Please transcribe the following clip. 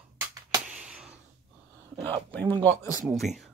I've even got this movie.